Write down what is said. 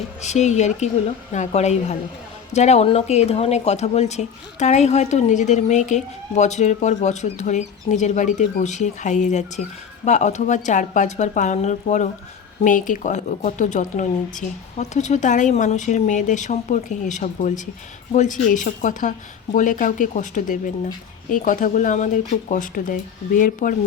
সেই ইয়ার্কিগুলো না করাই ভালো। যারা অন্যকে এ ধরনের কথা বলছে, তারাই হয়তো নিজেদের মেয়েকে বছরের পর বছর ধরে নিজের বাড়িতে বসিয়ে খাইয়ে যাচ্ছে, বা অথবা 4-5 বার পালানোর পরও মেয়েকে কত যত্ন নিচ্ছে, অথচ তারাই মানুষের মেয়েদের সম্পর্কে এসব বলছে। বলছি, এইসব কথা বলে কাউকে কষ্ট দেবেন না। এই কথাগুলো আমাদের খুব কষ্ট দেয়। বিয়ের পর।